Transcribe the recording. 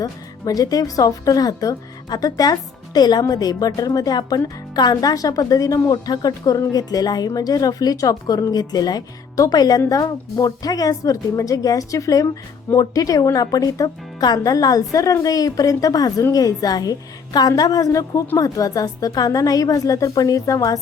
म्हणजे ते सॉफ्ट राहतं. आता त्याच तेलामध्ये, बटरमध्ये आपण कांदा अशा पद्धतीनं मोठा कट करून घेतलेला आहे, म्हणजे रफली चॉप करून घेतलेला आहे. तो पहिल्यांदा मोठ्या गॅसवरती, म्हणजे गॅसची फ्लेम मोठी ठेवून आपण इथं कांदा लालसर रंग येईपर्यंत भाजून घ्यायचा आहे. कांदा भाजणं खूप महत्त्वाचं असतं. कांदा नाही भाजला तर पनीरचा वास.